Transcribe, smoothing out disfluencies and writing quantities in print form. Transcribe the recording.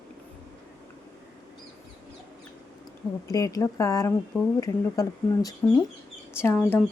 ఒక ప్లేట్లో కారం ఉప్పు రెండు కలుపుకుని ఉంచుకుని చామదుంప.